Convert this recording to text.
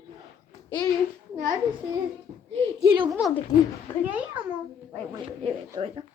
Elif neredesin? Geliyor bu oldu. Geliyor mu? Vay vay, evet.